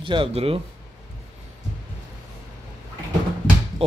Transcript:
Good job, Drew.